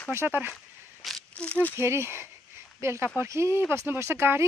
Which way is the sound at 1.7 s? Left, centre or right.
Right.